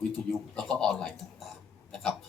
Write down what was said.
วิทยุแล้วก็ออนไลน์ต่างๆนะครับ